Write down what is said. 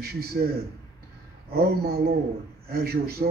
She said, O my Lord, as your soul.